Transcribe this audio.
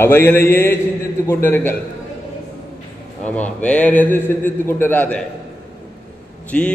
அவைகளையே சிந்தித்துக் கொண்டிருங்கள். ஆமா, வேற எது சிந்தித்துக் கொண்டிராத.